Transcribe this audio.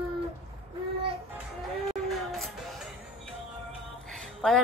Para.